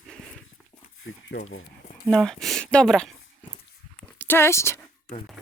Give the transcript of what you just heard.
Fiksiowo. No, dobra. Cześć.